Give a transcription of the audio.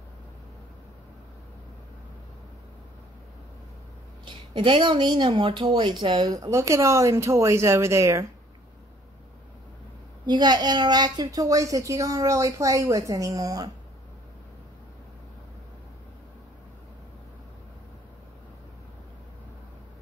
They don't need no more toys, though. Look at all them toys over there. You got interactive toys that you don't really play with anymore.